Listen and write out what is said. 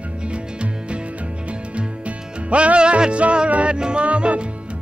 Well, that's all right, Mama.